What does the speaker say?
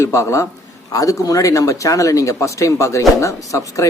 பார்க்கலாம். அதுக்கு முன்னாடி நம்ம சேனலை நீங்கள் ஃபஸ்ட் டைம் பார்க்குறீங்கன்னா சப்ஸ்கிரைப்.